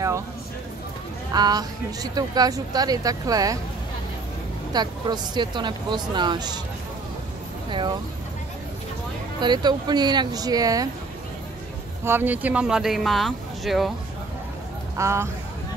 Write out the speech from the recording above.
Jo. A když ti to ukážu tady takhle, tak prostě to nepoznáš. Jo. Tady to úplně jinak žije, hlavně těma mladejma, že jo. A